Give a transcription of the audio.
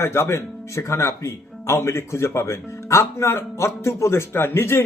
যাবেন সেখানে আপনি আওয়ামী লীগ খুঁজে পাবেন। আপনার অর্থ উপদেষ্টা নিজে।